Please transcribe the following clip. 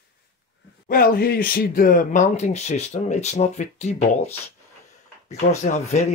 Well, here you see the mounting system. It's not with T-bolts because they are very